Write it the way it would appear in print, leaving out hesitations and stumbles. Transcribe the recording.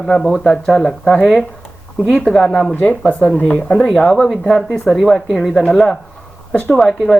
बहुत अच्छा लगता है, गीत गाना मुझे पसंद है. ಅಂದರೆ ಯಾವ ವಿದ್ಯಾರ್ಥಿ ಸರಿ ವಾಕ್ಯ ಹೇಳಿದಾನಲ್ಲ, ಅಷ್ಟು ವಾಕ್ಯಗಳ.